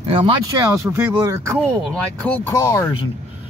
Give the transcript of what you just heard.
You know, my channel is for people that are cool, like cool cars and